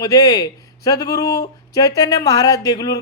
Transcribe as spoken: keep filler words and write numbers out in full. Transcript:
मध्ये सद्गुरू चैतन्य महाराज देगलूर.